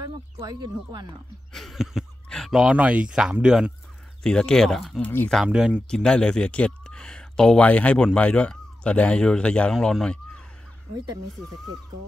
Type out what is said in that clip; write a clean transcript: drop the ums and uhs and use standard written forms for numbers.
มาไว้กินทุกวันอ่ะ รอหน่อยอีก3 เดือนศรีสะเกษอ่ะอีก3 เดือนกินได้เลยศรีสะเกษ โตไวให้ผลไวด้วยแต่แดงอยุธยาต้องรอหน่อย เฮ้ยแต่มีศรีสะเกษก็